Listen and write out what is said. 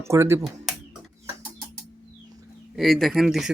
করে দিব। এই দেখেন দিছি।